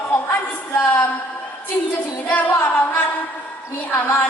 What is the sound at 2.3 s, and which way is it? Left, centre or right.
A woman's voice, left.